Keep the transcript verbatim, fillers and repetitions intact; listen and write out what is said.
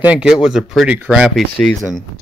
Think it was a pretty crappy season.